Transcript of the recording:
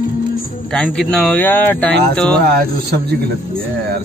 Time कितना हो गया? टाइम तो आज सब्जी गलत है यार।